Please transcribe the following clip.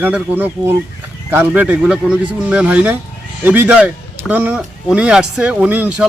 কোনো pole culvert এগুলো কোনো কিছু উন্নয়ন হয় নাই। এ বিদায় উনি আসছে, উনি ইনশাল্লাহ।